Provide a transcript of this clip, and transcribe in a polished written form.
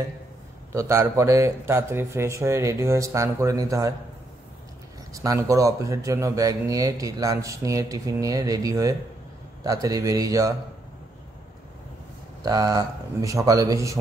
তো তারপরে তাড়াতাড়ি ফ্রেশ হয়ে রেডি হয়ে স্নান করে নিতে হয়। স্নান করে অফিসের জন্য ব্যাগ নিয়ে, লাঞ্চ নিয়ে, টিফিন নিয়ে রেডি হয়ে তাড়াতাড়ি বেরিয়ে যাওয়া। তা সকালে বেশি।